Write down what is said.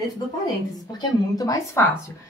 Dentro do parênteses, porque é muito mais fácil.